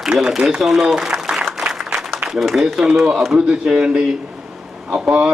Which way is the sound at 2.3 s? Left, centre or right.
Centre.